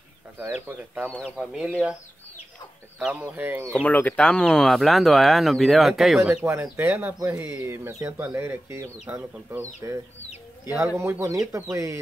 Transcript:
A saber, pues estamos en familia, estamos en... Como lo que estábamos hablando allá en los videos aquellos, pues, de cuarentena, pues, y me siento alegre aquí disfrutando con todos ustedes. Y es algo muy bonito, pues.